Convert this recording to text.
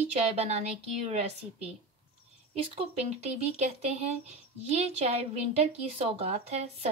चाय बनाने की रेसिपी, इसको पिंक टी भी कहते हैं। ये चाय विंटर की सौगात है।